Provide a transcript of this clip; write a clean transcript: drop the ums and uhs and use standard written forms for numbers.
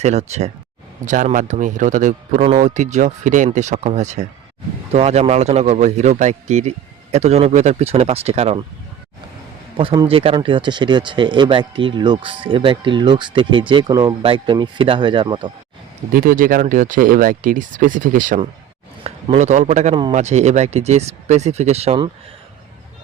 Sell হচ্ছে, যার মাধ্যমে হিরো তাদের পুরনো ঐতিহ্য ফিরে আনতে সক্ষম হয়েছে। তো আজ আমরা আলোচনা করব হিরো বাইকটির এত জনপ্রিয়তার পিছনে পাঁচটি কারণ। প্রথম যে কারণটি হচ্ছে, সেটি হচ্ছে এই বাইকটির লুকস। এই বাইকটির লুকস দেখে যে কোনো বাইক প্রেমী ফিদা হয়ে যাওয়ার মতো। দ্বিতীয় যে কারণটি হচ্ছে এই বাইকটির স্পেসিফিকেশন। মূলত অল্প টাকার মাঝে এই বাইকটি যে স্পেসিফিকেশন।